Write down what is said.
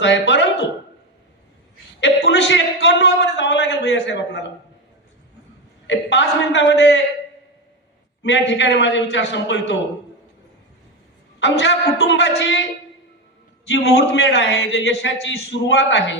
आहे. परंतु 1991 मध्ये जावं लागेल भैया साहेब आपल्याला. एक 5 मिनिटामध्ये मी या ठिकाणी माझे विचार संपवितो. आमच्या कुटुंबाची जी मुहूर्तमेढ आहे, जे यशाची सुरुवात आहे.